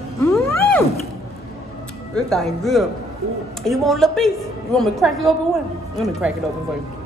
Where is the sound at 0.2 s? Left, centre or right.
Centre.